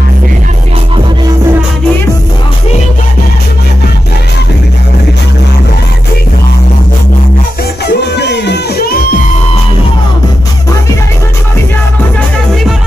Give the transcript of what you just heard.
Siapa yang sudah hadir. See you buat kalian semua. Kami dari Kunci Official mengucapkan terima.